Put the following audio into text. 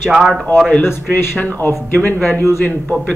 Chart or illustration of given values in.